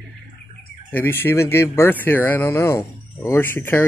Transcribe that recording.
Maybe she even gave birth here, I don't know. Or she carried